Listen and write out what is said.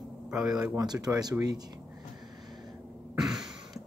Probably like once or twice a week.